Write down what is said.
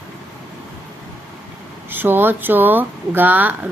স চ গা।